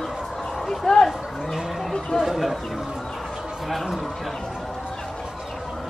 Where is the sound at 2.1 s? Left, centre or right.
Centre.